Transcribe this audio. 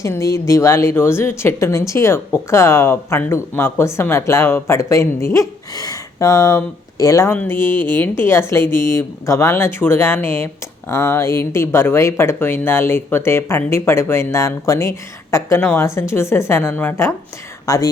దివాళీ రోజు చెట్టు నుంచి ఒక పండు మా కోసం అట్లా పడిపోయింది. ఎలా ఉంది ఏంటి అసలు ఇది, గబాలన చూడగానే ఏంటి బరువై పడిపోయిందా లేకపోతే పండి పడిపోయిందా అనుకొని టక్కున వాసన చూసేసాను అనమాట. అది.